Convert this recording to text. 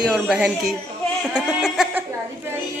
और बहन की। प्यारी प्यारी।